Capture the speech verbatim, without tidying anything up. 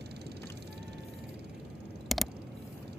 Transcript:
(no speech)